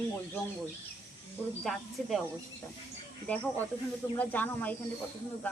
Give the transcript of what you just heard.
জঙ্গল জঙ্গল পুরো যাচ্ছে তাই অবস্থা। দেখো কত সুন্দর, তোমরা জানো আমার এখানে কত সুন্দর।